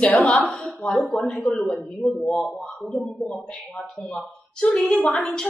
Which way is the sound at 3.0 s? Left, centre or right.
Left.